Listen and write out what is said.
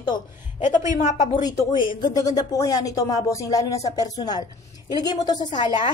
Ito po yung mga paborito ko eh. Ganda-ganda po kaya nito mga bossing, lalo na sa personal. Ilagay mo to sa sala.